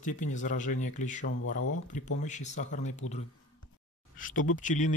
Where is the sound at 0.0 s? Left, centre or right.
Centre.